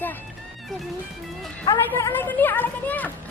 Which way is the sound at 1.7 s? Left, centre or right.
Left.